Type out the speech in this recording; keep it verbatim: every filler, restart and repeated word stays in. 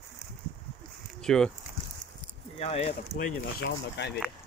Чё? Я это, плей не нажал на камере.